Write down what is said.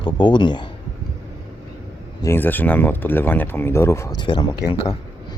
Popołudnie. Dzień zaczynamy od podlewania pomidorów. Otwieram okienka.